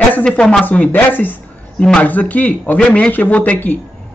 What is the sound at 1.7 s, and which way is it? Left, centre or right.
A man's voice, centre.